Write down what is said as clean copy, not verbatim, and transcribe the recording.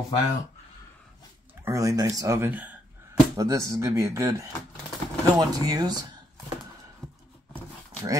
Profile. Really nice oven. But this is going to be a good one to use for